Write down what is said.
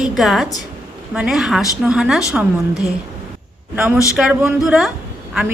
এই গাছ মানে হাসনোহানা সম্বন্ধে। নমস্কার বন্ধুরা, আমি